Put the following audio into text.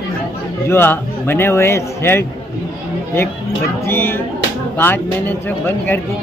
जो बने हुए सेट एक बच्ची 5 महीने से बंद कर दी।